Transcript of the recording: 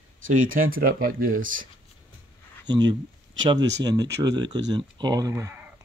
So you tent it up like this, and you shove this in, make sure that it goes in all the way.